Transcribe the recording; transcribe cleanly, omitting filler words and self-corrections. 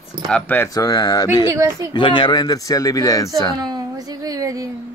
Ha perso, Quindi questi qua bisogna arrendersi all'evidenza. Non sono questi qui, vedi.